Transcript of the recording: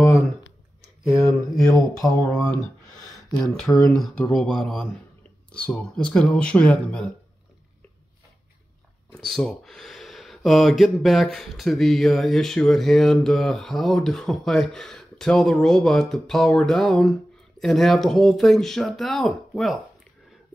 On, and it'll power on and turn the robot on. So I'll show you that in a minute. So getting back to the issue at hand, how do I tell the robot to power down and have the whole thing shut down? Well,